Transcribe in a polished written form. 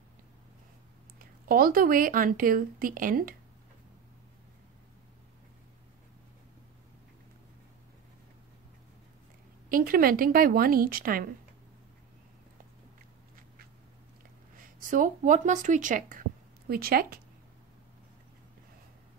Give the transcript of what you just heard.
all the way until the end, incrementing by 1 each time. So what must we check? We check